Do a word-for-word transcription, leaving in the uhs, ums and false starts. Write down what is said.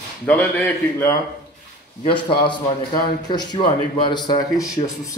دەڵێ لە یەکێک لە گەشتە ئاسمانیەکان کەشتیوانێک بارستایەکەی شێست و سێ.